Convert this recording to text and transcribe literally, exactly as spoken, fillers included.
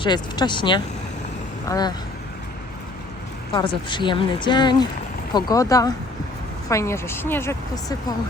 Że jest wcześnie, ale bardzo przyjemny dzień, pogoda. Fajnie, że śnieżek posypał.